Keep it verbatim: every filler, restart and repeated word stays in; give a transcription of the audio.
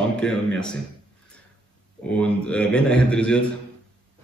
Danke und merci. Und äh, wenn euch interessiert,